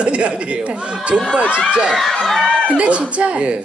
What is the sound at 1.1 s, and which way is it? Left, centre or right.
Speech, right.